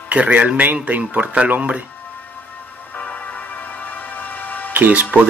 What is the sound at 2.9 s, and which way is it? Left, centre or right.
Music, left.